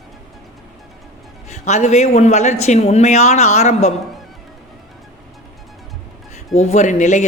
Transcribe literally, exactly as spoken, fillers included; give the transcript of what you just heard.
அதுவே உன் வளர்ச்சியின் உண்மையான ஆரம்பம். ஒவ்வொரு நிலையில்.